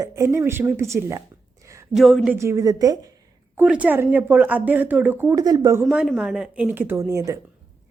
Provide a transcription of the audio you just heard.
എന്നെ വിഷമിപ്പിച്ചില്ല. ജോവിന്റെ ജീവിതത്തെ കുറിച്ചറിഞ്ഞപ്പോൾ അദ്ദേഹത്തോട് കൂടുതൽ ബഹുമാനമാണ് എനിക്ക് തോന്നിയത്.